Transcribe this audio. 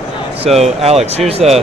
So, Alex, here's the